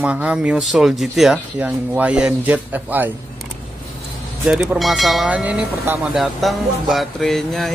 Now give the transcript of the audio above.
Yamaha Mio Soul GT ya, yang YMZ FI. Jadi permasalahannya ini pertama datang baterainya.